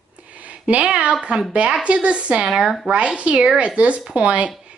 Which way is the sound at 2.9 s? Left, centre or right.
Right.